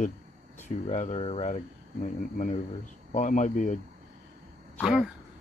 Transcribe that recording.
Two rather erratic maneuvers. Well, it might be a jet.